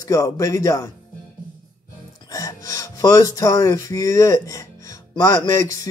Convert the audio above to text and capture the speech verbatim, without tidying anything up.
Go, break it down. First time you feel it might make